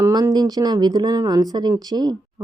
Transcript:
సంబంధించిన విధులను అనుసరించి.